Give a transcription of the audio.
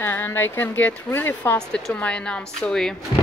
And I can get really fast to my Namsoi.